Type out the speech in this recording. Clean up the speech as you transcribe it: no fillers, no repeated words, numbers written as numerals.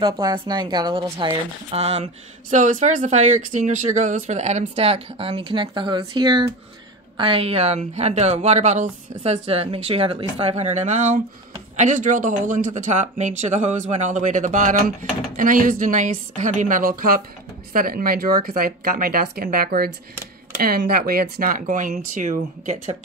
Up last night, got a little tired. So as far as the fire extinguisher goes for the AtomStack, you connect the hose here. I had the water bottles. It says to make sure you have at least 500 ml. I just drilled a hole into the top, made sure the hose went all the way to the bottom, and I used a nice heavy metal cup, set it in my drawer because I got my desk in backwards, and that way it's not going to get tipped.